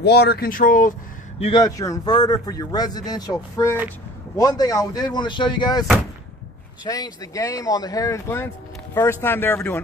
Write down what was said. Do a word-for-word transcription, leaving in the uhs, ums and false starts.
Water controls. You got your inverter for your residential fridge. One thing I did want to show you guys, change the game on the Heritage Glens. First time they're ever doing